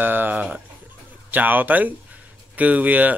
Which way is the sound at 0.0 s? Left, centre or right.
Right.